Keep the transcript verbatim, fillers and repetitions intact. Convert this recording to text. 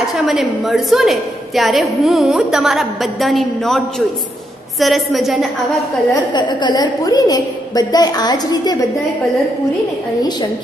પાછા મને મળશો ને ત્યારે હું તમારા બધાની નોટ જોઈશ. સરસ મજાના આવા કલર કલર પૂરીને બધાએ આ જ રીતે બધાએ કલર પૂરીને અહીં.